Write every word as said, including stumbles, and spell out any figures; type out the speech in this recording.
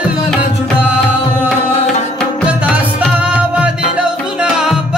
نه جدا. که دا ستا وعدې لوظونه.